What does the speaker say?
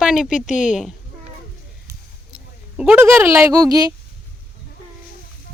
पाणी पिती. गुडगरलाय गोगी.